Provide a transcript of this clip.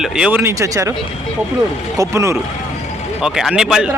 ఏ ఊరు నుంచి వచ్చారు? కొప్పునూరు. కొప్పునూరు. ఓకే, అన్ని పళ్ళు.